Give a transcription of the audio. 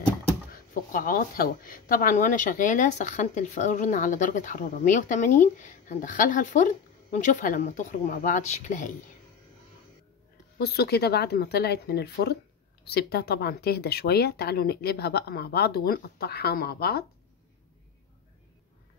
فقاعات هواء. طبعا وأنا شغالة سخنت الفرن على درجه حرارة 180. هندخلها الفرن ونشوفها لما تخرج مع بعض شكلها إيه. بصوا كده بعد ما طلعت من الفرن سبتها طبعا تهدى شوية. تعالوا نقلبها بقى مع بعض ونقطعها مع بعض.